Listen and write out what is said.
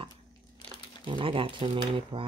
And I got too many probably.